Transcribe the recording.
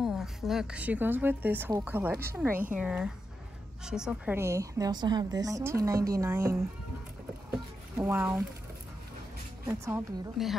Look, she goes with this whole collection right here. She's so pretty. They also have this 19.99. Wow. It's all beautiful. They